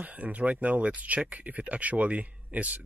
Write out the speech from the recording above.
And right now let's check if it actually is